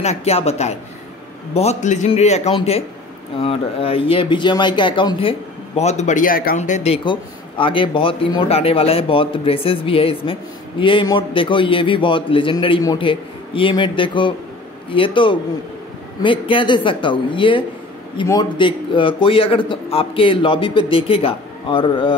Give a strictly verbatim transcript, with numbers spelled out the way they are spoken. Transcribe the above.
ना क्या बताए, बहुत लेजेंडरी अकाउंट है। और ये B G M I का अकाउंट है, बहुत बढ़िया अकाउंट है। देखो आगे बहुत इमोट आने वाला है, बहुत ड्रेसेस भी है इसमें। ये इमोट देखो, ये भी बहुत लेजेंडरी इमोट है। ये इमोट देखो, ये तो मैं कह दे सकता हूँ, ये इमोट देख कोई अगर तो आपके लॉबी पे देखेगा और।